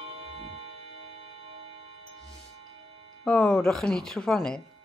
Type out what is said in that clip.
Oh, daar geniet ze van, hè.